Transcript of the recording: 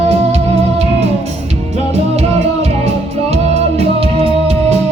La la la la la la la.